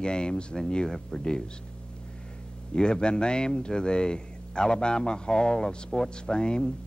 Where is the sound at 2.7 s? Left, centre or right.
Left.